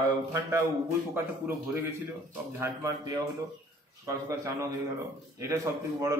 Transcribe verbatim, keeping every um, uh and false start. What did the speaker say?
উঠানটা Ubuy পোকাতে পুরো ভরে গেছিলো, সব ঝাঁট মাট দেওয়া হলো, সকাল সকাল চানো হয়ে গেল। এটা সব থেকে বড়।